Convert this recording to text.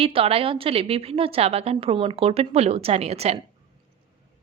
তরাই অঞ্চলে বিভিন্ন চা বাগান ভ্রমণ করবেন বলেও জানিয়েছেন।